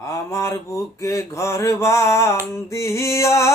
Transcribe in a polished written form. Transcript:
আমার বুকে ঘর বান্ধিয়া।